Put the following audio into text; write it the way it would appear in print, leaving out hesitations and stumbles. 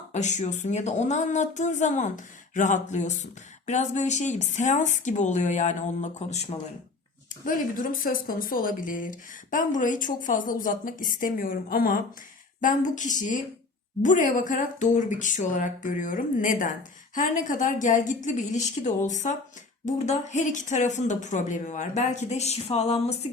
Aşıyorsun ya da ona anlattığın zaman rahatlıyorsun. Biraz böyle şey gibi, seans gibi oluyor yani onunla konuşmaların. Böyle bir durum söz konusu olabilir. Ben burayı çok fazla uzatmak istemiyorum ama ben bu kişiyi buraya bakarak doğru bir kişi olarak görüyorum. Neden? Her ne kadar gelgitli bir ilişki de olsa burada her iki tarafın da problemi var. Belki de şifalanması